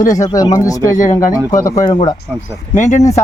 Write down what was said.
మందులు స్ప్రే చేయడం కానీ కోత కోయడం కూడా. అంతే సార్. మెయింటెనెన్స్.